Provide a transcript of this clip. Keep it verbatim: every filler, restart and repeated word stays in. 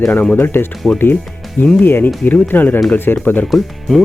எதிரான முதல் டெஸ்ட் போட்டியில் இந்திய அணி இருபத்தி நாலு ரன்கள் சேர்ப்பதற்குள்.